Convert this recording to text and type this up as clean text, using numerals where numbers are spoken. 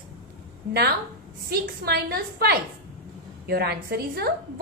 Now 6 minus 5. Your answer is a